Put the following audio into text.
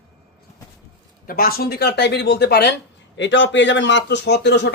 এটা বাসন্তী কালার টাইপেরই বলতে পারেন। এটাও পেয়ে যাবেন মাত্র 1700।